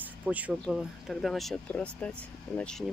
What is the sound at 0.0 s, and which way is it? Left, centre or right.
Speech, centre.